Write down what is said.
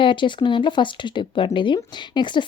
తయారు చేసుకునే దాంట్లో ఫస్ట్ టిప్ అండి ఇది. నెక్స్ట్.